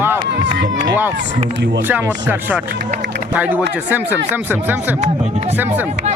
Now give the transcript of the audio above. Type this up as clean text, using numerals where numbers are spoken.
Wow, চমৎকার shot. Saidu বলছে same same same same same same same same.